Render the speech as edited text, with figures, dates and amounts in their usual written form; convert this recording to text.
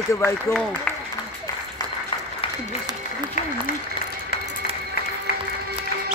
Au balcon.